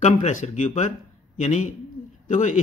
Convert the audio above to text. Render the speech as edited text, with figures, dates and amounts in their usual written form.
कम pressure के ऊपर, यानी देखो।